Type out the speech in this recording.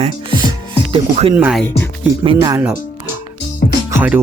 เดี๋ยวกูขึ้นใหม่ อีกไม่นานหรอก คอยดู